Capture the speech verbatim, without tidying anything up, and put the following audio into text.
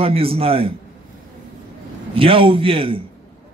Вами знаем. Я уверен,